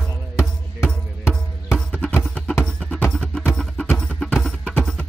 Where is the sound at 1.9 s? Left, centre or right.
Centre.